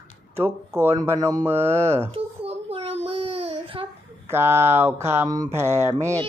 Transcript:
ทุกคนพนมมือ ทุกคนพนมมือครับ กล่าวคำแผ่เมต